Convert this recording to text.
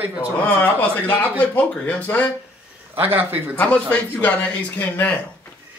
Faith in Tournament. I'm about to say, 'cause I play poker, you know what I'm saying? I got faith in How much faith you got in Ace King now?